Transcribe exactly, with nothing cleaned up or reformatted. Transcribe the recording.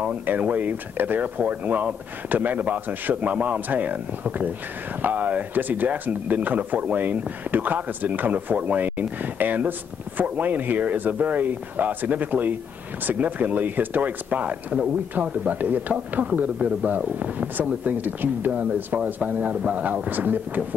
And waved at the airport and went out to Magnavox and shook my mom's hand. Okay. Uh, Jesse Jackson didn't come to Fort Wayne. Dukakis didn't come to Fort Wayne. And this Fort Wayne here is a very uh, significantly, significantly historic spot. I know we've talked about that. Yeah, talk, talk a little bit about some of the things that you've done as far as finding out about how significant